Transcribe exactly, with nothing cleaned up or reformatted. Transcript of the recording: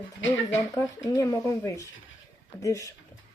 W dwóch zamkach i nie mogą wyjść, gdyż.